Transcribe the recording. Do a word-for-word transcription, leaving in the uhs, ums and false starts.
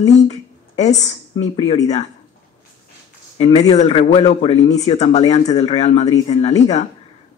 League es mi prioridad. En medio del revuelo por el inicio tambaleante del Real Madrid en la Liga,